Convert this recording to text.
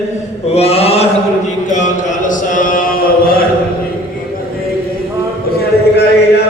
واہگرو جی کا خالصہ، واہگرو جی کی فتح۔